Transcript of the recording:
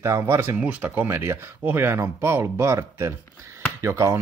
Tämä on varsin musta komedia. Ohjaajana on Paul Bartel, joka on